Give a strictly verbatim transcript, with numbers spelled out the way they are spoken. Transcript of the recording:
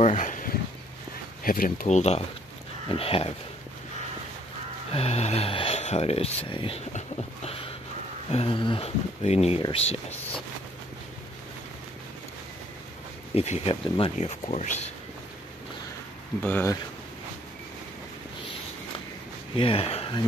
Have them pulled out and have, uh, how do you say, uh, veneers, yes. If you have the money, of course. But yeah, I